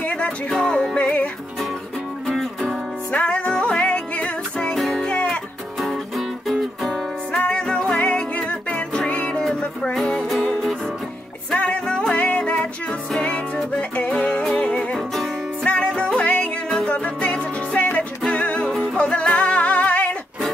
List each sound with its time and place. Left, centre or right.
0.0 s music: left
2.2 s music: centre
3.1 s music: centre
4.7 s music: centre
5.0 s music: centre
5.8 s music: centre
7.3 s music: centre
9.9 s music: centre
11.5 s music: centre
15.0 s music: centre
15.6 s music: centre